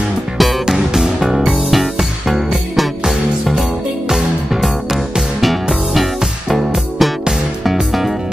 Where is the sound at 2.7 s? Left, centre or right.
Centre.